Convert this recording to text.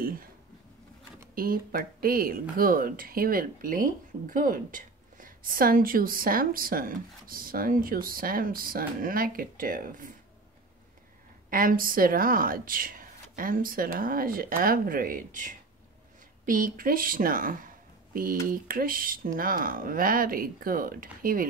E. Patel, good. He will play good. Sanju Samson. Sanju Samson, negative. M. Siraj. M. Siraj, average. P. Krishna. P. Krishna, very good. He will